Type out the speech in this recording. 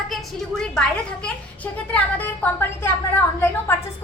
থাকেন, শিলিগুড়ির বাইরে থাকেন, সেক্ষেত্রে আমাদের কোম্পানিতে আপনারা অনলাইনেও পারচেস।